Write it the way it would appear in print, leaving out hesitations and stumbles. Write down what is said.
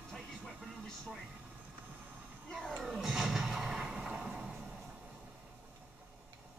Take his weapon and restrain him.